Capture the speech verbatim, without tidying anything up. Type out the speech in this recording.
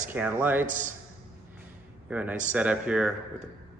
Can lights. You have a nice setup here with a